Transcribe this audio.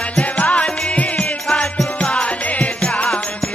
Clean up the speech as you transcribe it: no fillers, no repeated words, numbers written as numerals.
बलवानी खाटू वाले श्याम।